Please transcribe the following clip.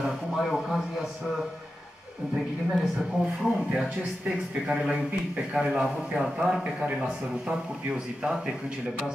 Acum are ocazia să, între ghilimele, să confrunte acest text pe care l-a iubit, pe care l-a avut pe altar, pe care l-a sărutat cu piozitate când celebra.